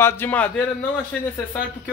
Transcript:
De madeira não achei necessário porque